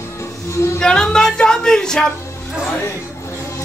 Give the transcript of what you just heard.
Canımdan can vereceğim.